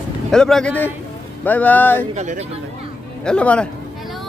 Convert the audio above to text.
Hello Prakriti, bye bye. Hello भन।